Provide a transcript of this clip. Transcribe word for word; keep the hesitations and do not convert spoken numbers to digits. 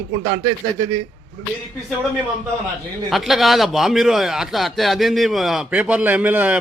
అనుకుంటా అంటే ఎట్లయితుంది? ఇప్పుడు మీరు ఇప్పిస్తే కూడా మేము అమ్ముతాం, నాకు ఏం లేదు. అట్లా కాదబ్బా, మీరు అట్లా అట్లా అదేంది పేపర్లో ఎమ్మెల్యే.